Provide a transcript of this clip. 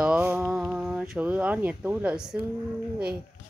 Tshuav wb ob niam tub lawm xwb.